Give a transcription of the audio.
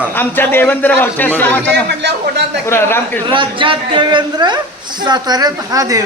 आमच्या देवेंद्र भाऊच्या सेवा. रामकृष्ण. राज्यात देवेंद्र, साताऱ्यात हा देव.